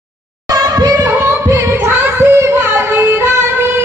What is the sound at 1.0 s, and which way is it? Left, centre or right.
Singing, right.